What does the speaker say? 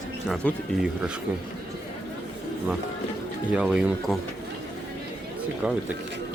А тут іграшки на ялинку. Цікаві такі.